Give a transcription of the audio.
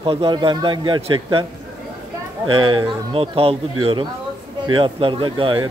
Pazar benden gerçekten not aldı diyorum. Fiyatları da gayet.